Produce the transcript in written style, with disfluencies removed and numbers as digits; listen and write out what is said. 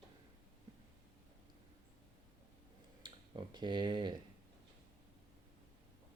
โอเค